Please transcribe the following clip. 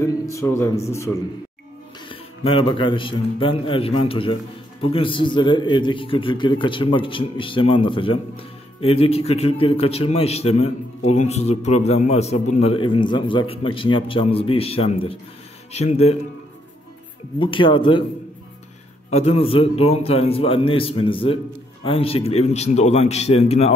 Sorularınızı sorun. Merhaba kardeşlerim, ben Ercüment Hoca. Bugün sizlere evdeki kötülükleri kaçırmak için işlemi anlatacağım. Evdeki kötülükleri kaçırma işlemi, olumsuzluk, problem varsa bunları evinizden uzak tutmak için yapacağımız bir işlemdir. Şimdi bu kağıdı adınızı, doğum tarihinizi ve anne isminizi, aynı şekilde evin içinde olan kişilerin yine